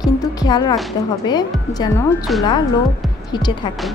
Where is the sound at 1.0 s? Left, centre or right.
Centre.